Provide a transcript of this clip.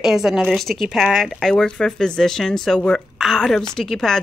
Is another sticky pad. I work for a physician, so we're out of sticky pads.